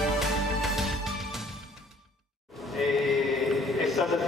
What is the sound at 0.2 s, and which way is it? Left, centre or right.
Music, centre.